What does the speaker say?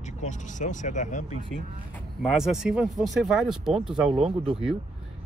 De construção, se é da rampa, enfim. Mas assim vão ser vários pontos ao longo do rio.